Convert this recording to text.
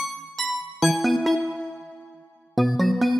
(no speech)